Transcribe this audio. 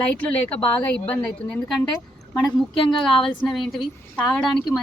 లైట్లు లేక బాగా ఇబ్బంది అవుతుంది. ఎందుకంటే మనకు ముఖ్యంగా కావాల్సినవి ఏంటివి? తాగడానికి.